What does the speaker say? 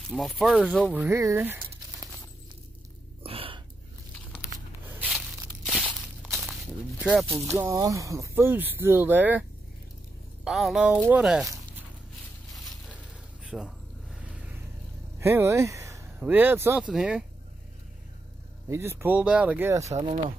My fur's over here. The trap was gone. My food's still there. I don't know what happened. So, anyway, we had something here. He just pulled out, I guess. I don't know.